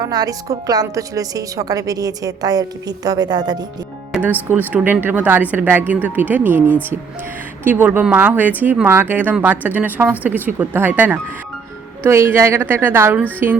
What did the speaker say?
কারণ আরিস খুব ক্লান্ত ছিল, সেই সকালে বেরিয়েছে, তাই আর কি ফিরতে হবে তাড়াতাড়ি। একদম স্কুল স্টুডেন্টের মতো আরিসের ব্যাগ কিন্তু পিঠে নিয়ে নিয়েছি। কি বলবো, মা হয়েছি, মাকে একদম বাচ্চার জন্য সমস্ত কিছুই করতে হয়, তাই না? তো এই জায়গাটাতে একটা দারুণ সিন।